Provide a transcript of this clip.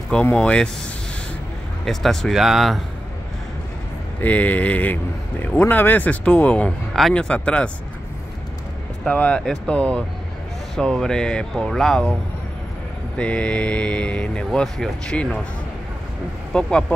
Cómo es esta ciudad. Una vez estuvo, años atrás, estaba esto sobrepoblado de negocios chinos. Poco a poco.